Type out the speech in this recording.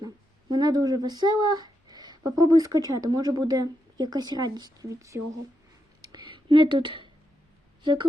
Вона дуже весела. Попробую скачати, може, буде якась радість від цього. Мене тут.